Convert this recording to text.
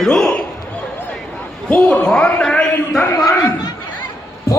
รู้ พูดหอมแดงอยู่ทั้งวัน